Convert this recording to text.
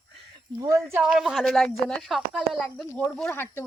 বলছে আমার ভালো লাগছে না, সকালবেলা একদম ভোর ভোর হাঁটতে।